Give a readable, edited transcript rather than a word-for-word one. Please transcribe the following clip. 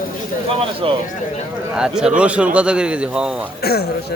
আচ্ছা, রসুন কত করে কেজি? হ্যাঁ।